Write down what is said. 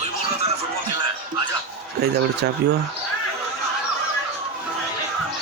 Guys, આપણે ચા પીવા.